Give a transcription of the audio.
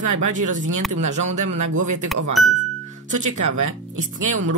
Najbardziej rozwiniętym narządem na głowie tych owadów. Co ciekawe, istnieją